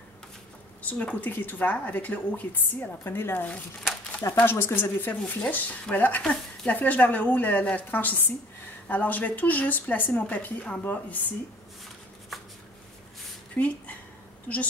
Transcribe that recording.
Sur le côté qui est ouvert, avec le haut qui est ici. Alors, prenez la page où est-ce que vous avez fait vos flèches. Voilà, la flèche vers le haut, la tranche ici. Alors, je vais tout juste placer mon papier en bas ici. Puis, tout juste